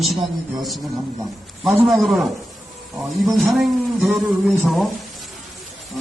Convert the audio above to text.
시간이 되었으면 합니다. 마지막으로 이번 산행대회를 위해서.